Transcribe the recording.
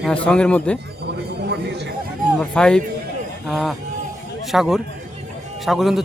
সঙ্গের মধ্যে। নাম্বার 5 সাগর, সাগর কিন্তু।